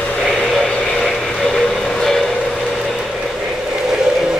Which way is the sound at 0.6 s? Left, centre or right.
Centre.